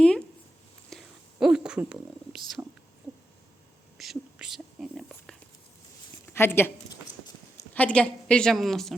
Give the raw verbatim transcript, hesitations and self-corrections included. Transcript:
Oy kurban olurum sana. Şunun güzelliğine bak. Hadi gel. Hadi gel. Vereceğim bundan sonra.